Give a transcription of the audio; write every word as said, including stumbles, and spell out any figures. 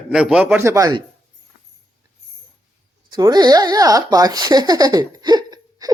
ને ભ પડશે પાછી. છોડી એ એ હાથ પાકશે.